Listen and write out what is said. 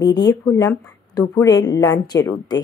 বেরিয়ে পড়লাম দুপুরের লাঞ্চের উদ্দেশ্যে।